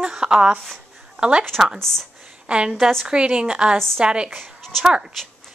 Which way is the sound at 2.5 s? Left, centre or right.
Right.